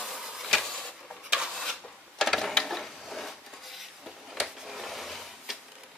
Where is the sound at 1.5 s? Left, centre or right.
Centre.